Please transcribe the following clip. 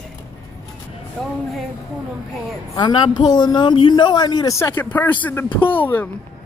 Go ahead, pull them pants. I'm not pulling them. You know I need a second person to pull them.